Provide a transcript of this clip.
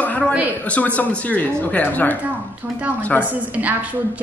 How do I? Wait. So it's something serious. Okay, I'm sorry. Tone it down. Tone it down. Like, this is an actual